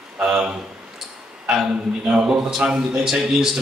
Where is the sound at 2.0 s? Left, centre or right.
Centre.